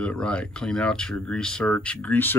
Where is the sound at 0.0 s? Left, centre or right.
Centre.